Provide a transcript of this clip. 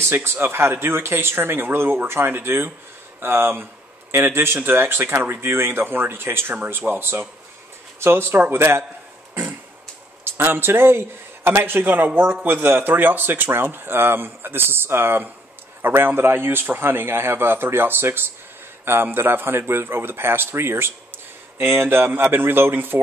Basics of how to do a case trimming and really what we're trying to do, in addition to actually kind of reviewing the Hornady Casetrimmer as well. So let's start with that. Today I'm actually going to work with a 30-06 round. This is a round that I use for hunting. I have a 30-06 that I've hunted with over the past 3 years, and I've been reloading for.